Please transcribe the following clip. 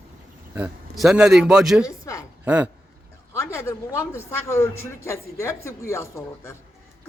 He. Sen ne diyorsun bacı? İsmail. He. Annedir babamdır sakın ölçülü kesiydi. Hepsi kıyas olurdur.